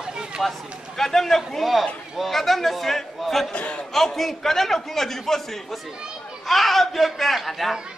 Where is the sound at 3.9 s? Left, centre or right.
Centre.